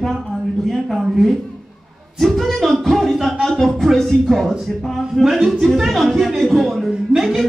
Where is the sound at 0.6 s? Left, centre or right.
Centre.